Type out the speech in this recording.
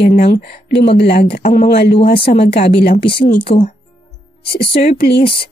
Nang lumaglag ang mga luha sa magkabilang pisngi ko. "Sir, please."